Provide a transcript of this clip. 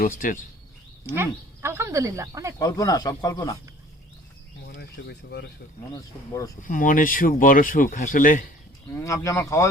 রোস্টের। হ্যাঁ, আলহামদুলিল্লাহ অনেক। কল্পনা, সব কল্পনা। মনের সুখ হইছে বড় সুখ। মনের সুখ বড় সুখ। মনের সুখ বড় সুখ আসলে। আপনি আমার খাওয়া।